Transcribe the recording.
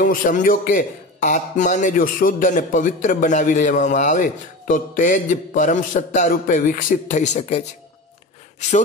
એવું સમજો કે આત્માને જો શુદ્ધ અને પવિત્ર બનાવી લેવામાં આવે તો તે જ પરમ સત્તા રૂપે વિકસિત થઈ શકે છે. શુદ્ધ.